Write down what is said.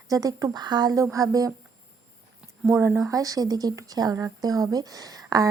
যাতে একটু ভালোভাবে মোড়ানো হয় সেদিকে একটু খেয়াল রাখতে হবে। আর